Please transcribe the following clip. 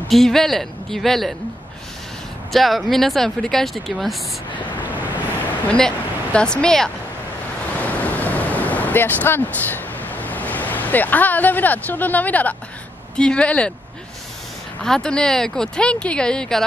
Die Wellen, die Wellen。じゃあ皆さん、振り返していきます。もうね、Das Meer, der Strand。で、あー、ダメだ、ちょうど涙だ。Die Wellen。あとね、こう天気がいいから。